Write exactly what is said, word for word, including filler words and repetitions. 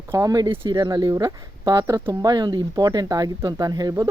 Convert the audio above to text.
Comedy ಸೀರಿಯಲ್ನಲ್ಲಿ ಇವರ ಪಾತ್ರ ತುಂಬಾ ಒಂದು ಇಂಪಾರ್ಟೆಂಟ್ ಆಗಿತ್ತು ಅಂತ ಹೇಳ್ಬೋದು.